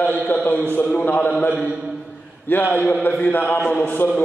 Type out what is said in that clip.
وملائكته يصلون على النبي يا أيها الذين آمنوا صلوا.